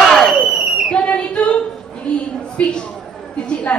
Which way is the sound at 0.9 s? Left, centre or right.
Left.